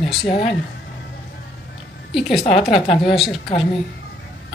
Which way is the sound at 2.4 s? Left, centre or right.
Left.